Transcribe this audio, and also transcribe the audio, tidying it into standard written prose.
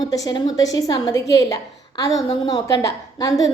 മുത്തശ്ശനും മുത്തശ്ശിയും സമ്മതിക്കുകയില്ല. അതൊന്നും നോക്കണ്ട. നന്ദു.